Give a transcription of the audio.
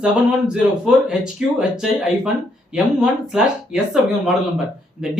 7104HQHI-M1/S அப்படிங்கிற model number. இந்த.